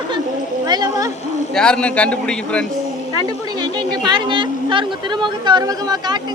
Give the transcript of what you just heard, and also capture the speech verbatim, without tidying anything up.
யாருன்னு கண்டுபிடிங்க ஃப்ரெண்ட்ஸ். கண்டுபிடிங்க. எங்க இங்க பாருங்க சார், உங்க திருமுகத்தை ஒரு முகமா காட்டு.